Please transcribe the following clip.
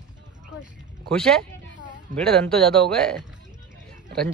खुश। खुश है बेटे? रन तो ज्यादा हो गए, रन।